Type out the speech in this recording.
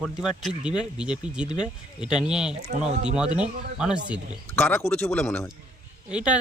Vote দিবার ঠিক দিবে, বিজেপি জিতবে, এটা নিয়ে কোনো দ্বিমত নেই, মানুষ জিতবে। কারা করেছে বলে মনে হয়? এইটা?